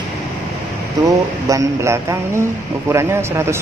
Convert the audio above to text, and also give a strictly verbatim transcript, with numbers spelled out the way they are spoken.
Itu ban belakang nih ukurannya seratus.